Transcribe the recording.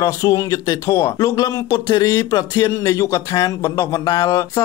ក្រសួងយុត្តិធម៌ លោកលឹមពុទ្ធិរី ប្រធាននាយកដ្ឋានបណ្ដុះបណ្ដាលសា